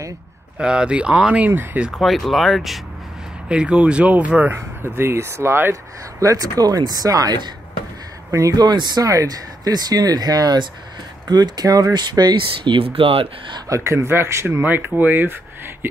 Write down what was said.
The awning is quite large. It goes over the slide. Let's go inside. When you go inside, this unit has good counter space. You've got a convection microwave.